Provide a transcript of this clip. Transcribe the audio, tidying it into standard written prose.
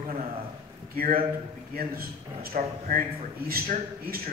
We're going to gear up to begin to start preparing for Easter. Easter.